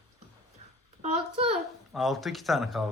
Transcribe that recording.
6. 6, 2 tane kaldı.